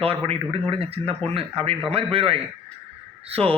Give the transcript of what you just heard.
Cover பண்ணிட்டு விடுங்க விடுங்க சின்ன பொண்ணு அப்படின்ற மாதிரி போயிடுவாங்க. ஸோ.